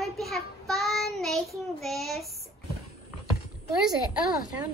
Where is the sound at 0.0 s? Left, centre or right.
Centre.